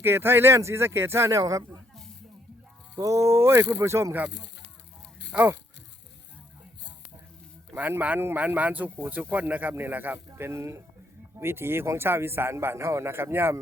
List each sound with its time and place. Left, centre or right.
0.0 s a man's voice: right
1.4 s speech: right
3.0 s a man's voice: right
5.3 s speech: centre
7.8 s a man's voice: right